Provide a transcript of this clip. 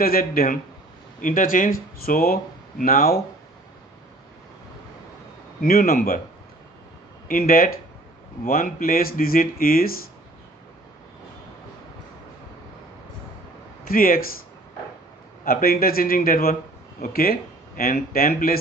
Interchange them, interchange. So now new number, in that one place digit is 3x after interchanging that one, okay, and 10 place.